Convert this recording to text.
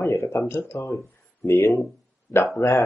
Và cái tâm thức thôi. Miệng đọc ra.